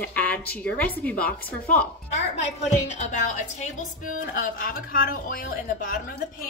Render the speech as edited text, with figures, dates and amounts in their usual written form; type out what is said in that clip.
To add to your recipe box for fall. Start by putting about a tablespoon of avocado oil in the bottom of the pan.